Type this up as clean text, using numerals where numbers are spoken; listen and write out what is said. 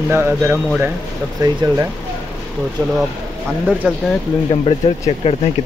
गर्म हो रहा है, सब सही चल रहा है। तो चलो अब अंदर चलते हैं, cooling temperature check करते हैं।